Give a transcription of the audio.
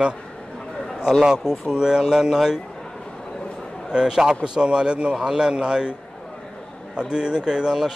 Allah kuu fududeeyaan leenahay. Shacabka Soomaaliyeedna waxaan leenahay, haddii idinka idaan la.